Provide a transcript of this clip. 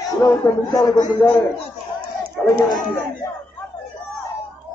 இலவச மின்சாரம் கொடுத்தது யாரு? கலைஞர் ஆட்சியில.